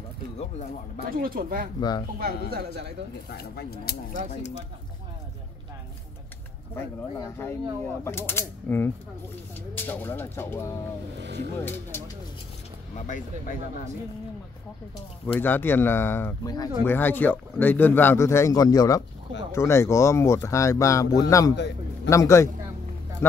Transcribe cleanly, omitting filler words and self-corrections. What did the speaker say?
Từ gốc ra ngọn là 3. Nói chung là chuẩn vàng. Vâng. Không vàng cứ giả lại tới. Hiện tại là vanh của nó là vanh của nó là 27. Ừ. Chậu của nó là chậu 90 mà bay ra 3 mét. Với giá tiền là 12 triệu. Đây đơn vàng tôi thấy anh còn nhiều lắm. Chỗ này có 1 2 3 4 5 5 cây.